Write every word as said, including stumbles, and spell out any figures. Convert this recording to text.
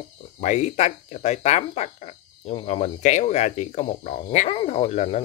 bảy tấc cho tới tám tấc, nhưng mà mình kéo ra chỉ có một đoạn ngắn thôi là nó.